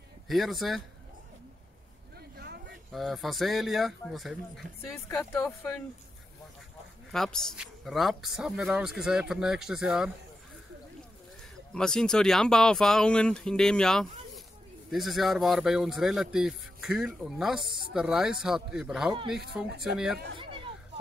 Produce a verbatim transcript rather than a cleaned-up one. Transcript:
Hirse, äh, Phacelia, was haben wir? Süßkartoffeln. Raps. Raps haben wir ausgesät für nächstes Jahr. Was sind so die Anbauerfahrungen in dem Jahr? Dieses Jahr war bei uns relativ kühl und nass. Der Reis hat überhaupt nicht funktioniert.